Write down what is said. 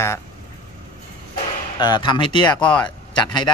ทำให้เตี้ยก็จัดให้ได้